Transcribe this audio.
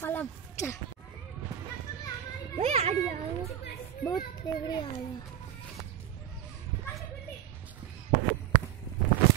बहुत तगड़ी आया।